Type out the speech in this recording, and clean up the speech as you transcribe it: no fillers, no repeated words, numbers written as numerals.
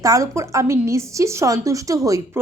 তার উপর আমি নিশ্চিত সন্তুষ্ট হই।